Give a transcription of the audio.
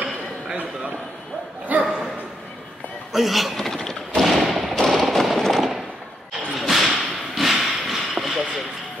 哎呀！